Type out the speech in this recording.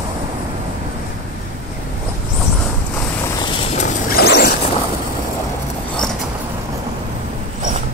(no speech)